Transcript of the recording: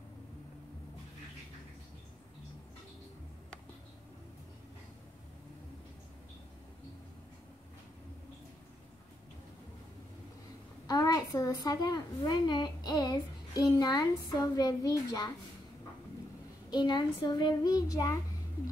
Alright, so the second winner is Inan Sobrevilla. Inan Sobrevilla.